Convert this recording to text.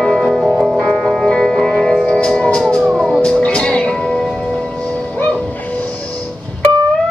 Okay. Woo.